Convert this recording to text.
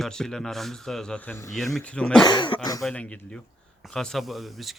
Çarşıyla aramızda zaten 20 kilometre arabayla gidiliyor. Kasaba biz.